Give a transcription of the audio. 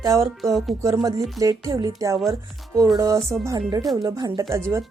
त्यावर कुकरमधली प्लेट ठेवली, त्यावर कोरडं असं भांडं ठेवलं. भांड्यात अजिबात